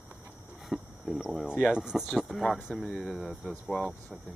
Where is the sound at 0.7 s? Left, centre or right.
Centre.